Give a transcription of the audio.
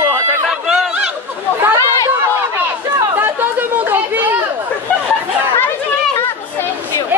Porra, tá gravando! Tá todo mundo ouvindo? Para de gritar, você.